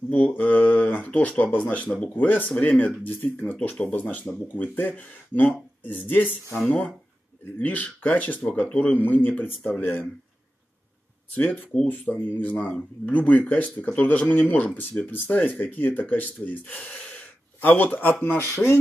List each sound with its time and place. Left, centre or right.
0.1 s speech: left
3.5 s speech: centre
3.8 s speech: left
7.5 s speech: left
11.3 s speech: left
11.7 s speech: centre
12.0 s speech: left
18.4 s dishes: left